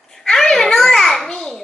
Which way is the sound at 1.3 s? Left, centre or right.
Centre.